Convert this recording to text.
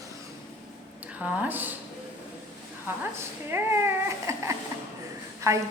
Hash? Hash? Yeah. Hi.